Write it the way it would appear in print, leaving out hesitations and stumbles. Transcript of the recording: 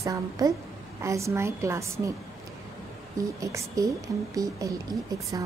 Example as my class name, EXAMPLE.